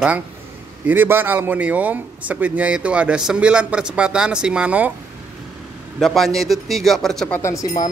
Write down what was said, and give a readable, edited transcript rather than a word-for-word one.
Ini bahan aluminium, speednya itu ada 9 percepatan Shimano, depannya itu 3 percepatan Shimano.